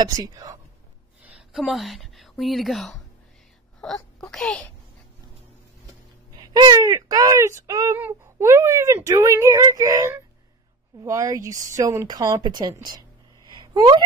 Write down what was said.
Pepsi. Come on, we need to go. Okay. Hey, guys, what are we even doing here again? Why are you so incompetent? What?